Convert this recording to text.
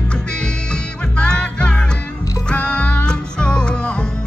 To be with my darling, I'm so alone.